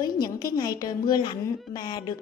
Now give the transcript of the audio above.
Với những cái ngày trời mưa lạnh mà được.